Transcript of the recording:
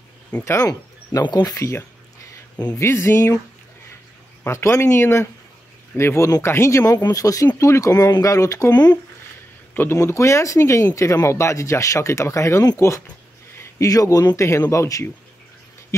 Então, não confia. Um vizinho matou a menina, levou no carrinho de mão como se fosse entulho, como é um garoto comum. Todo mundo conhece, ninguém teve a maldade de achar que ele estava carregando um corpo. E jogou num terreno baldio.